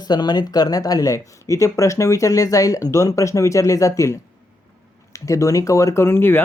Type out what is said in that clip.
सन्मानित करण्यात आलेलं आहे. इथे प्रश्न विचारले जाईल, दोन प्रश्न विचारले जातील, ते दोन्ही कव्हर करून घेऊया.